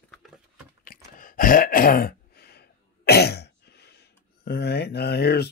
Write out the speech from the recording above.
All right, now here's